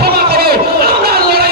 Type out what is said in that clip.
ক্ষমা করো, আমরা লড়াই।